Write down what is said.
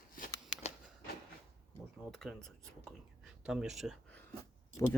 Można odkręcać spokojnie. Tam jeszcze.